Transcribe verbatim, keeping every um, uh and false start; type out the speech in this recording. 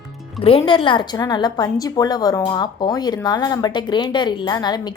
கிரைண்டரில் அரைச்சோன்னா நல்லா பஞ்சு போல் வரும் ஆப்பம். இருந்தாலும் நம்மகிட்ட கிரைண்டர் இல்லை, அதனால் மிக்ஸ்.